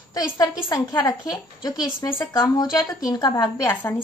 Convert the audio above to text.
तो इस तरह की संख्या रखें जो कि इसमें से कम हो जाए तो 3 का भाग भी आसानी।